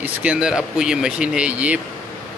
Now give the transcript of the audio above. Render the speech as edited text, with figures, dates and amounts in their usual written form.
इसके अंदर आपको ये मशीन है, ये।